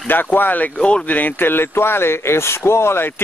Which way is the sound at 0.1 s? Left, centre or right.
Left.